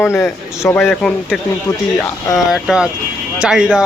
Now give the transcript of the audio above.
কারণে সবাই এখন টেকনোর প্রতি একটা চাহিদা।